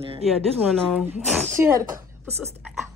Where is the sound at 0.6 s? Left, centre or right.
Centre.